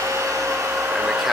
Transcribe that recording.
And the